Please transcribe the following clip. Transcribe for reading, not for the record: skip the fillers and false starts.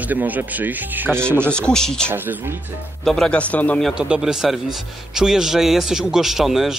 Każdy może przyjść. Każdy się może skusić. Każdy z ulicy. Dobra gastronomia to dobry serwis. Czujesz, że jesteś ugoszczony.